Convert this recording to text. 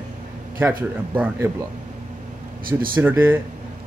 Capture and burn Ibla. You see what the sinner did?